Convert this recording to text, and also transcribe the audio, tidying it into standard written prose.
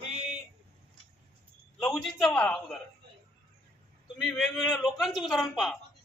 तुम्ही लहुजीचं पहा उदाहरण, तुम्ही वेगवेगळ्या लोकांचं उदाहरण पहा.